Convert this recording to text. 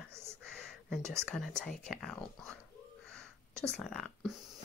and just kind of take it out, just like that.